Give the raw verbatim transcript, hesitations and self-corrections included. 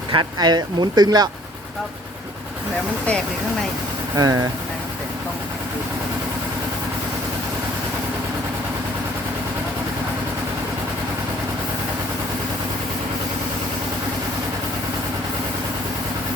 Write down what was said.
ขัดไอหมุนตึงแล้ว ครับ แต่มันแตกเลยข้างใน เออ ข้างในมันแตกต้องให้ดูข้างใน